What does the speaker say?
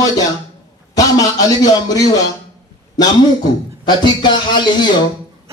Moja kama alivyoamriwa na Mungu. Katika hali hiyo.